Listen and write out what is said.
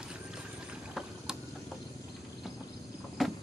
(no speech)